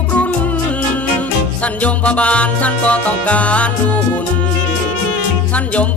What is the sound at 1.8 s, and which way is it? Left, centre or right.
Music, left.